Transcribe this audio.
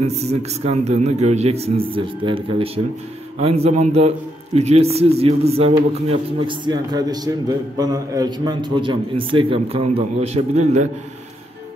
Sizin kıskandığını göreceksinizdir değerli kardeşlerim. Aynı zamanda ücretsiz yıldızlama bakımı yaptırmak isteyen kardeşlerim de bana Ercüment Hocam Instagram kanalından ulaşabilirler.